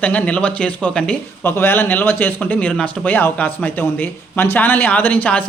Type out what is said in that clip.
నిల్వ చేసుకోకండి. ఒకవేళ నిల్వ చేసుకుంటే మీరు నష్టపోయే అవకాశం అయితే ఉంది. మన ఛానల్ని ఆదరించి.